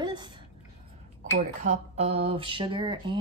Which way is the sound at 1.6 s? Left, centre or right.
Right.